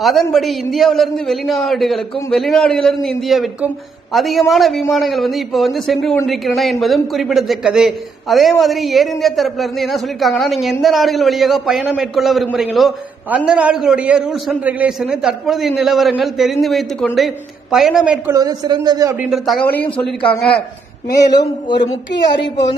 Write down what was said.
அதன்படி இந்தியாவிலிருந்து வெளிநாடுகளுக்கும் வெளிநாடுகளிலிருந்து இந்தியாவிற்கும் அதிகமான விமானங்கள் இப்போ சென்று கொண்டிருக்கின்றன என்பதும் குறிப்பிடத்தக்கது. அதே மாதிரி ஏர் இந்தியா தரப்புல இருந்து என்ன சொல்லியிருக்காங்கன்னா, நீங்க எந்த நாடுகள் வழியாக பயணம் மேற்கொள்ள விரும்புறீங்களோ அந்த நாடுகளுடைய rules and regulation தற்பொழுதைய நிலவரங்கள் தெரிந்து வைத்துக் கொண்டு பயணம் மேற்கொள்வது சிறந்தது அப்படின்ற தகவலையும் சொல்லியிருக்காங்க. மேலும் ஒரு முக்கிய அறிவிப்பை